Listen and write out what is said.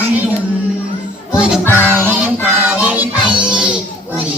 புதுப்பாளையம் காவேரி பள்ளி.